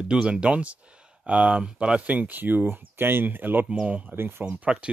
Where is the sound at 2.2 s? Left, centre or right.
Right.